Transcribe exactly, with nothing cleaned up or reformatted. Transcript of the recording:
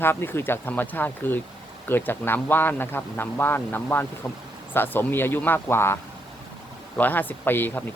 ครับนี่คือจากธรรมชาติคือเกิดจากน้ำว่านนะครับ น้ำว่านน้ำว่านที่เขาสะสมมีอายุมากกว่า ร้อยห้าสิบ ปีครับนี่